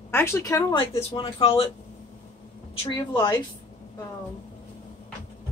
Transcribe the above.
I actually kind of like this one. I call it Tree of Life.